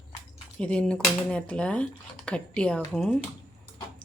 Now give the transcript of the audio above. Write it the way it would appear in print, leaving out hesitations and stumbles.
இது இன்னும் கொஞ்ச நேரத்தில் கட்டி ஆகும்.